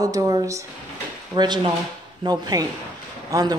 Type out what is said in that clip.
The doors original, no paint on the